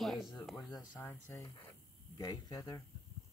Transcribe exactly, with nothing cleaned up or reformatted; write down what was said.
What is it? What does that sign say? Gay feather?